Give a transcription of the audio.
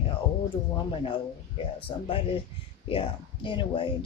An older woman, old, yeah, somebody, yeah. Anyway.